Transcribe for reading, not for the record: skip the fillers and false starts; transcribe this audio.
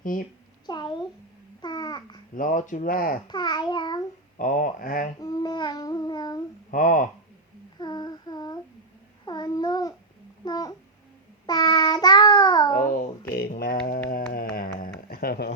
หีบ ใจ ปะ รอจุฬา พายอง ออ่าง เมืองเมือง ฮอ ฮอฮอฮอนุ่งนง ตาโต โอ้เก่งมาก